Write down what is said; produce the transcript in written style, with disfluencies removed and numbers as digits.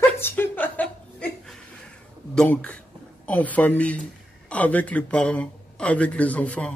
Donc, en famille, avec les parents, avec les enfants.